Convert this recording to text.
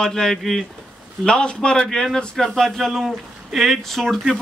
आ जाएगी। लास्ट पर अगेन अर्ज करता चलूं, एक सूट की।